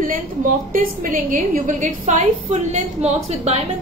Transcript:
Length mock test मिलेंगे। You will get 5 full length mocks with bi.